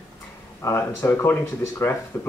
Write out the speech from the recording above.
And so according to this graph, the